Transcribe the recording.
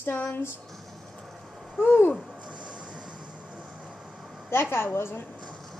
Stuns. Whew. That guy wasn't.